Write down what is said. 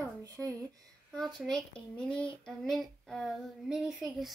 I will show you how to make a minifigure.